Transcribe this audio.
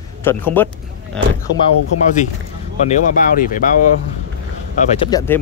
Chuẩn không bớt. Đấy, không bao gì. Còn nếu mà bao thì phải bao, phải chấp nhận thêm.